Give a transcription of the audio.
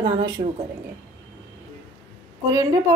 बनाना शुरू करेंगे। कोरिएंडर।